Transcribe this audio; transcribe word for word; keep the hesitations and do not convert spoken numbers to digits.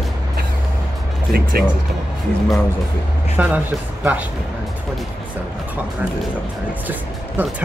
I think Tiggs has come off. He's miles off it. Thanos just bashed me, man, twenty-four seven. I can't handle it sometimes. It's just not the